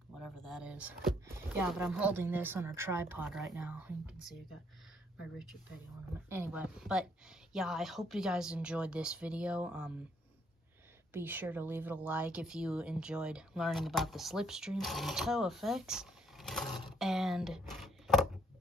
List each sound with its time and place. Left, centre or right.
0.2 s speech: centre
6.2 s speech: centre
11.1 s speech: centre